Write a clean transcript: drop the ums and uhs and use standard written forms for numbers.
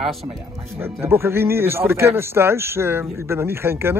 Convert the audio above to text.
Maar ja, dat maakt niet uit. De Boccherini is voor de kennis thuis. Ik ben er niet geen kenner.